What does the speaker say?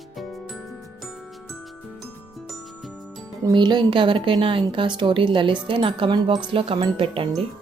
మీలో ఇంకా ఎవరికైనా ఇంకా స్టోరీలు తెలిస్తే నాకు కమెంట్ బాక్స్లో కమెంట్ పెట్టండి.